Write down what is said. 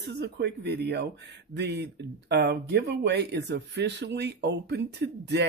This is a quick video. The giveaway is officially open today.